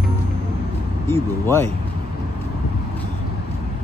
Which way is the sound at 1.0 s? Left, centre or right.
Centre.